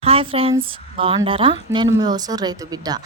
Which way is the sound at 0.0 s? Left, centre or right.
Right.